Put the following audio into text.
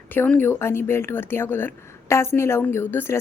ठेवून घेऊ आणि बेल्टवरती अगोदर टाचणी लावून घेऊ. दुसऱ्या.